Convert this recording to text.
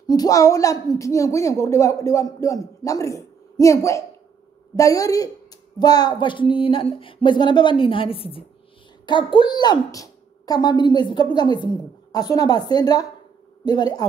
Mtru aola, mtru nyengwe, nyengwe, de wa mi. Namrie. Nyengwe. D'ailleurs, va shituni na Mwezi Mungu anamba vani na hanisidze. Kakula mtru, kamwamini Mwezi Mungu, kamdunga Mwezi Mungu. Asona mba asendra, be vale.